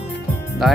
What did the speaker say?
Đấy.